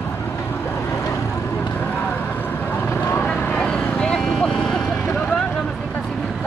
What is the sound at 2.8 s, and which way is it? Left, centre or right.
Vehicle, left.